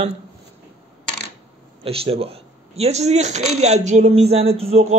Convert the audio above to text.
اشتباه. یه چیزی که خیلی از جلو می‌زنه تو.